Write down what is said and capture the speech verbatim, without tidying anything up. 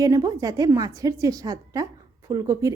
নেব, যাতে মাছের যে স্বাদটা ফুলকপির।